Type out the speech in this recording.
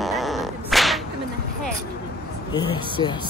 Smack them in the head. Yes, yes.